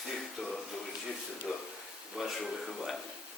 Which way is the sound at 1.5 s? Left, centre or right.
Centre.